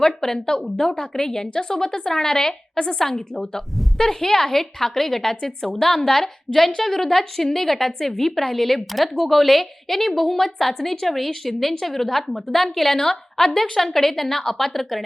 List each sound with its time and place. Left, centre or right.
0.0 s speech: centre
0.3 s a woman's voice: left; by 15.0 s centre